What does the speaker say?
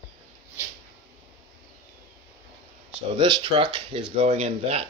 So this truck is going in that